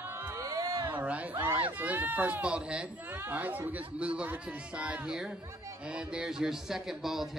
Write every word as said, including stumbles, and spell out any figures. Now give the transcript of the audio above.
All right, all right. So there's the first bald head. All right, so we just move over to the side here. And there's your second bald head.